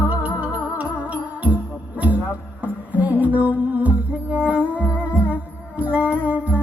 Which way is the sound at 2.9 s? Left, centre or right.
Centre.